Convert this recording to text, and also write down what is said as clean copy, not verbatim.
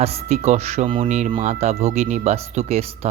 আস্তিকস্য মুনির মাতা ভগিনী বাস্তুকে।